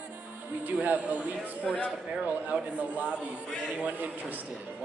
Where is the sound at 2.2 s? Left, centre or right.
Right.